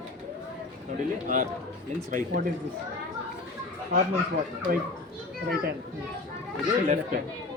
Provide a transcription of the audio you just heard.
ನೋಡಿ ಇಲ್ಲಿ, R means right. What is this? R means what? Right, right hand. ಇದು left.